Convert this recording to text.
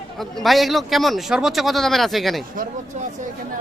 ভাই, এগুলো কেমন, সর্বোচ্চ কত দামের আছে এখানে? সর্বোচ্চ আছে এখানে।